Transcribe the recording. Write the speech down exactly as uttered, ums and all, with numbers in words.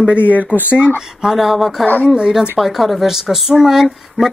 Նոյեմբերի երկուսին հանրահավաքային իրենց պայքարը վերսկսում են։